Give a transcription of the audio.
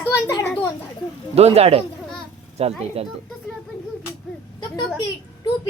दोन झाड, दोन झाड. दोन झाडं. चालतंय चालतंय. टोपी.